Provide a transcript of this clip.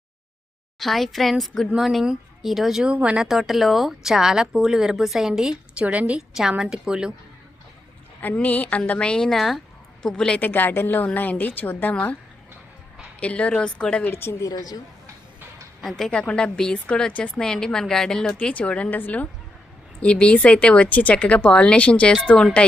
Hi friends, good morning. ఈరోజు మన తోటలో చాలా పూలు విరబూసాయండి. చూడండి, చామంతి పూలు అన్నీ అందమైన పువ్వులైతే గార్డెన్లో ఉన్నాయండి. చూద్దామా? ఎల్లో రోజ్ కూడా విడిచింది ఈరోజు. అంతేకాకుండా బీస్ కూడా వచ్చేస్తున్నాయండి మన గార్డెన్లోకి. చూడండి, అసలు ఈ బీస్ అయితే వచ్చి చక్కగా పాలినేషన్ చేస్తూ ఉంటాయి.